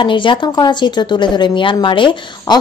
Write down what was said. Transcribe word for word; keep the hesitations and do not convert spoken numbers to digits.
নির্যাতন করার চিত্র তুলে ধরে মিয়ানমারে।